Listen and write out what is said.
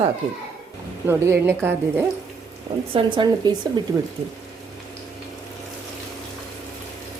ಸಾಕಿದೆ ನೋಡಿ, ಎಣ್ಣೆ ಕಾದಿದೆ. ಒಂದು ಸಣ್ಣ ಸಣ್ಣ ಪೀಸ್ ಬಿಟ್ಟು ಬಿಡ್ತೀನಿ.